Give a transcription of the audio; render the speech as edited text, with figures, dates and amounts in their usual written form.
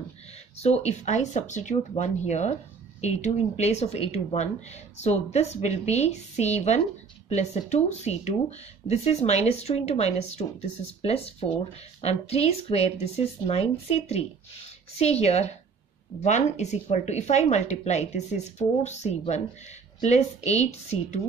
So if I substitute 1 here, A2 in place of A2 1, so this will be C1 plus 2C2, this is minus 2 into minus 2, this is plus 4, and 3 square, this is 9C3. See here, 1 is equal to, if I multiply, this is 4C1 plus 8C2.